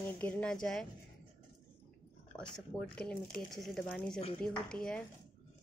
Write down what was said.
ये गिर ना जाए। और सपोर्ट के लिए मिट्टी अच्छे से दबानी ज़रूरी होती है।